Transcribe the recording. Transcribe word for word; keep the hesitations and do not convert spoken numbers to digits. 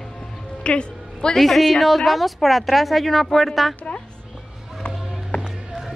¿Qué es? Y si nos vamos por atrás, hay una puerta. ¿Atrás?